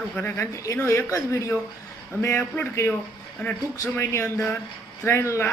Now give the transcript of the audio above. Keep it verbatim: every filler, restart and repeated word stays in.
કરે, કારણ કે એનો એક જ વિડીયો અમે અપલોડ કર્યો અને ટૂંક સમયની અંદર ત્રણ લાખ.